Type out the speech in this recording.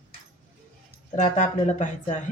तर आता आपल्याला पाहायचं आहे.